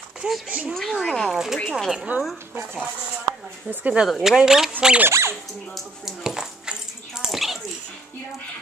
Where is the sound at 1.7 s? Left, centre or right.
Centre.